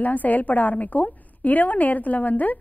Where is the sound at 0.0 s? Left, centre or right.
Left.